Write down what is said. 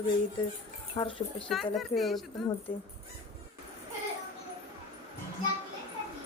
सगळे इथं हर्षूपाशी त्याला खेळवत पण होते.